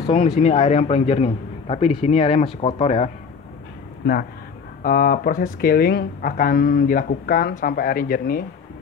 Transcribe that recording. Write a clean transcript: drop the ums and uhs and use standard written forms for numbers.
Langsung di sini air yang paling jernih, tapi di sini airnya masih kotor ya. Nah, proses scaling akan dilakukan sampai airnya jernih.